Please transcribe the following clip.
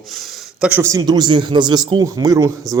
Так що всім, друзі, на зв'язку, миру.